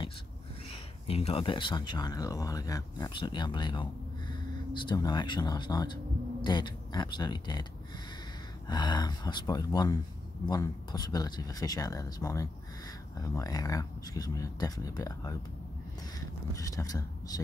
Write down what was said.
Even got a bit of sunshine a little while ago. Absolutely unbelievable. Still no action last night. Dead, absolutely dead. I spotted one possibility of a fish out there this morning over my area, which gives me definitely a bit of hope. We'll just have to see.